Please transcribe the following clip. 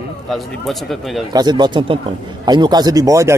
Casa de Bode Santo Antônio. Casa de Bode Santo Antônio. Aí no Casa de Bode,